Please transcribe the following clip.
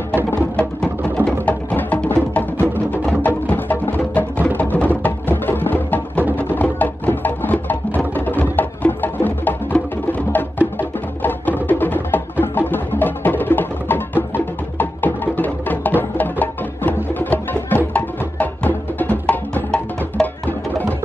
(no speech)